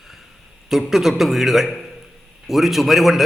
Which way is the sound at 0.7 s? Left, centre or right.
Centre.